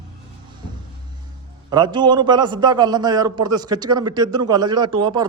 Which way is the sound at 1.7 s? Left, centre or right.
Centre.